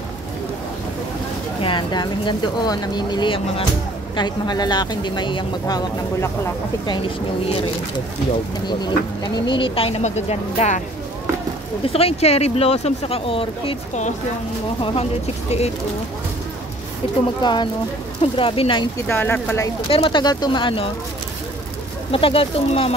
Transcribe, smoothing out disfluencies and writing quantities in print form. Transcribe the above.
Yan, dami hanggang doon. Namimili ang mga, kahit mga lalaki, hindi mahiyang maghawak ng bulaklak kasi Chinese New Year eh. Namimili tayo na magaganda. Gusto ko yung cherry blossom saka orchids kasi yung 168 oh. Ito magkano? Grabe, $90 pala ito. Pero matagal ito maano. Matagal itong.